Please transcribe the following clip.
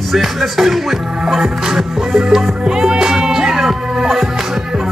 Said, let's do it. Yeah.